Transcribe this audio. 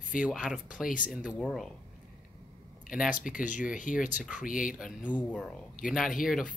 feel out of place in the world. And that's because you're here to create a new world. You're not here to